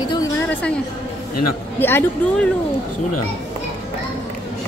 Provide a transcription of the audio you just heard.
Itu gimana rasanya? Enak. Diaduk dulu. Sudah.